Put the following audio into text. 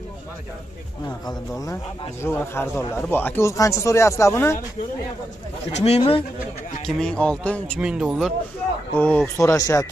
Mana qadrdonlar, уже xaridorlari bor. Aka, o'zi qancha so'rayapsizlar buni? 3000 mi? 2006, 3000 dollar. Xo'p, so'rashyapti.